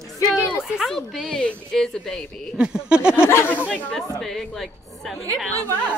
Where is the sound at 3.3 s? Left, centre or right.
Left.